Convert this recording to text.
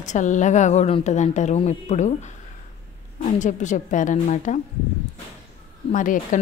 చల్లగా కూడా ఉంటుందంట రూమ్ ఎప్పుడు అని చెప్పి చెప్పారనమాట. మరి ఎక్కడి.